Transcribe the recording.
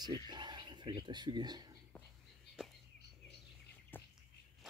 Szép fekete sügér.